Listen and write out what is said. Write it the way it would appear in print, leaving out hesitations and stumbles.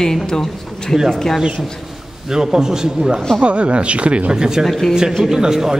Cioè gli schiavi sono... Glielo posso assicurare. No, vabbè, ci credo. Perché c'è tutta una storia.